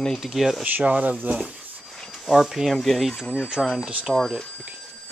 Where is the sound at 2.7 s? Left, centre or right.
Centre.